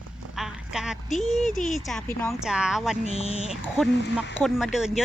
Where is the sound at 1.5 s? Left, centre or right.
Left.